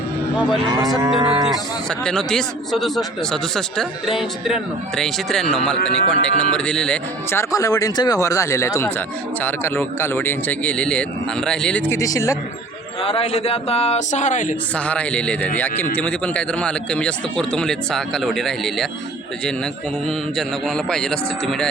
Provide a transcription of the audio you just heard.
Mobile number 9730. 9730. 67. 67. 8393. 8393. मालकाने contact number दिलेला आहे. चार कालवडींचा व्यवहार झालेला आहे तुमचा. चार कालवडी यांच्या गेलेले आहेत आणि राहिलेले आहेत किती शिल्लक? राहिले ते आता सहा राहिले. सहा राहिलेले आहेत. या किमतीमध्ये पण काय तर मालक कमी जास्त करतो म्हणले. सहा कालवडी राहिलेल्या. तर ज्यांना कोणाला पाहिजे असतील तुम्ही.